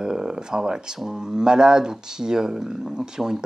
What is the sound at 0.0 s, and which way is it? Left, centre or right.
Speech, centre.